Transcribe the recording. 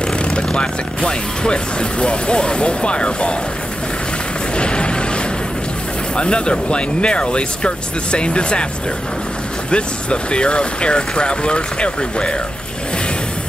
The classic plane twists into a horrible fireball. Another plane narrowly skirts the same disaster. This is the fear of air travelers everywhere.